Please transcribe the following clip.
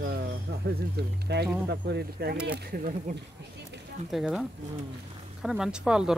ఆలోచించరు. ప్యాకెట్ తక్కువ rate packet కట్టేది అనుకుంటారు. అంతే కదా. కానీ మంచి పాలు.